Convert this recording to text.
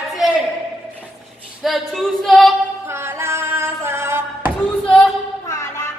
The Thuso Phala, Thuso Phala.